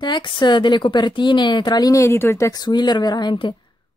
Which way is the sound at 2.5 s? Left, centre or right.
Left.